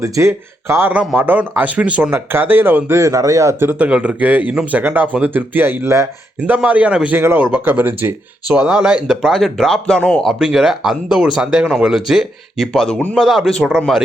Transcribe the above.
வந்துச்சு. காரணம், மடோன் அஸ்வின் சொன்ன கதையில் வந்து நிறையா திருத்தங்கள் இருக்குது, இன்னும் செகண்ட் ஹாஃப் வந்து திருப்தியாக இல்லை, இந்த மாதிரியான விஷயங்கள்லாம் ஒரு பக்கம் இருந்துச்சு. ஸோ அதனால் இந்த ப்ராஜெக்ட் ட்ராப் தானோ அப்படிங்கிற அந்த ஒரு சந்தேகம் நம்ம எழுச்சு. இப்போ அது உண்மைதான் அப்படின்னு சொல்கிற மாதிரி.